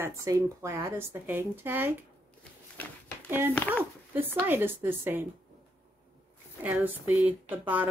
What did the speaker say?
That same plaid as the Hangtag. And oh, the side is the same as the bottom.